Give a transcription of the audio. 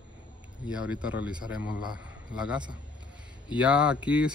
Y ahorita realizaremos la gasa. Y ya aquí.